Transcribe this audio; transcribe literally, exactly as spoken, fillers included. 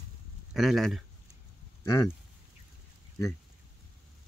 Anai lại nè. Ăn. Này.